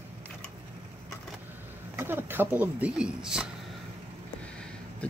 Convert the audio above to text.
I got a couple of these. The